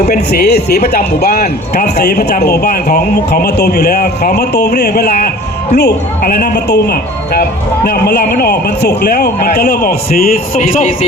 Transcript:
เป็นสีประจำหมู่บ้าน ครับสีประจำหมู่บ้านของเขามะตูมอยู่แล้ว เขามะตูมนี่เวลาลูกอะไรนะมะตูมอ่ะ ครับ เนี่ยเวลามันออกมันสุกแล้ว มันจะเริ่มออกสีส้ม สี